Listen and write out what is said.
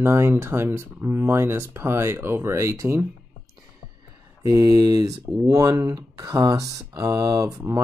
9 times minus pi over 18 is 1 cos of